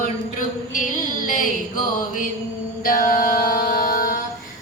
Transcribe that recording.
ஒன்றும் இல்லை கோவிந்தா.